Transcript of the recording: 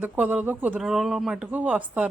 కుదరదు, కుదిరిన వాళ్ళు మటుకు వస్తారు.